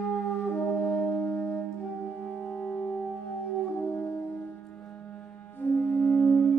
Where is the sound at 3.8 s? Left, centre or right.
Left.